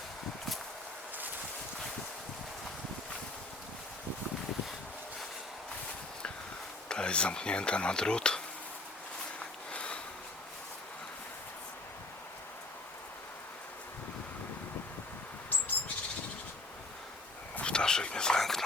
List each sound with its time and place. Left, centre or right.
6.8 s speech: centre
9.4 s a sound: centre
17.6 s whispering: centre